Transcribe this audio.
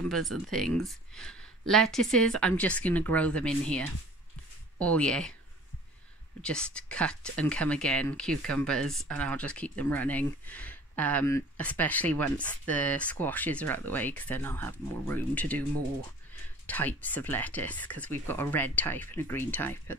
Cucumbers and things. Lettuces, I'm just going to grow them in here all year. Just cut and come again cucumbers, and I'll just keep them running. Especially once the squashes are out of the way, because then I'll have more room to do more types of lettuce, because we've got a red type and a green type at